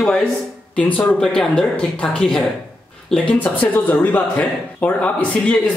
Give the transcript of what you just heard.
Wise 300 रुपए के अंदर ठीक ठाक ही है। लेकिन सबसे जो ज़रूरी बात है, और आप इसीलिए इस